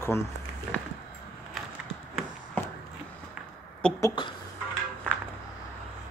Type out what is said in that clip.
Пук-пук.